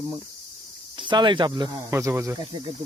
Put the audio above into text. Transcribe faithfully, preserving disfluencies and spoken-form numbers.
मग चालायचं आपलं हा. वज वज. कसं कसं.